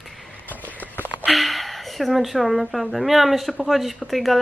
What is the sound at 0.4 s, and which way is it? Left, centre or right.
Walk, left.